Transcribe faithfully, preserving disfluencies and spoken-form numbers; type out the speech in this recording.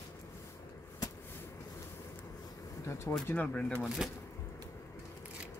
এটা হচ্ছে অরিজিনাল ব্র্যান্ডের মধ্যে।